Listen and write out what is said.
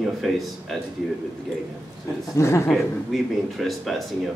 Your face attitude with the game. So it's like, okay, we've been trespassing your